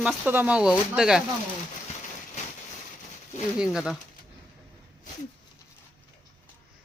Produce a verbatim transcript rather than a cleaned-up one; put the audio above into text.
ಮಸ್ತ್ ಅದಾವ ಅವು ಉದ್ದಗ. ಇವು ಹಿಂಗದ.